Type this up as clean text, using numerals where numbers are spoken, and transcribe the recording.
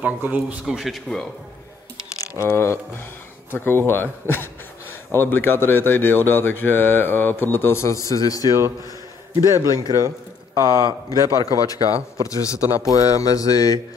Punkovou zkoušečku, jo. Takovouhle. Ale bliká tady, je tady dioda, takže podle toho jsem si zjistil, kde je blinker a kde je parkovačka, protože se to napoje mezi.